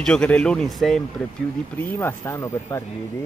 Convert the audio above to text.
Giocherelloni sempre più di prima stanno per farvi vedere.